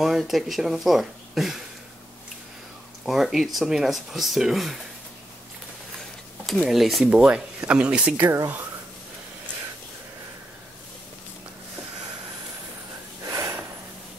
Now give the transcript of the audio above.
Or take a shit on the floor. Or eat something you're not supposed to. Come here, lazy boy. I mean, lazy girl.